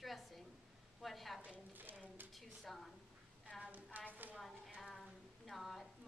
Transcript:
Stressing what happened in Tucson. I, for one, am not.